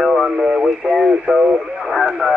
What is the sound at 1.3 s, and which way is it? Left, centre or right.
Speech, right.